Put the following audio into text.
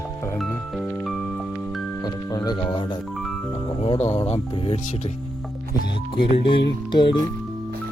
അതൊന്ന് ഉറപ്പുണ്ട് കവാട. റോഡ് ഓടാൻ പേടിച്ചിട്ട് കുരുടിട്ടടി.